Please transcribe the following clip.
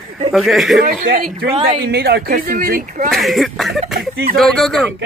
Okay. Drink that we made our custom drink. Go, go, go.